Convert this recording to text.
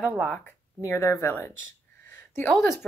The loch near their village. The oldest